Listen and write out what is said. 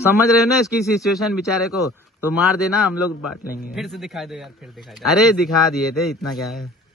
समझ रहे हो ना इसकी सिचुएशन बेचारे को, तो मार देना, हम लोग बांट लेंगे। फिर से दिखाई दो यार, फिर दिखाई दो। अरे दिखा दिए थे, इतना क्या है।